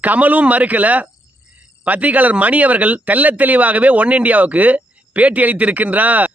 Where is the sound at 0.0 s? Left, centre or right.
Right.